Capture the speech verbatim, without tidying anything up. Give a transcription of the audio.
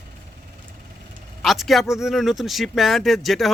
আজকে আপনাদের জন্য নতুন শিপমেন্ট যেটা।